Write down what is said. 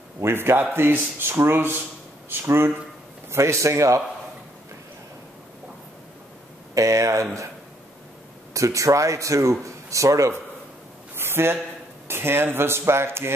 We've got these screws screwed facing up, and to try to sort of fit canvas back in.